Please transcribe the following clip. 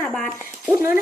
5 บาท อุดหนุน